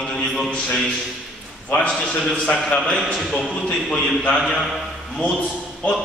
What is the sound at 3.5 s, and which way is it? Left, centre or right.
Speech, centre.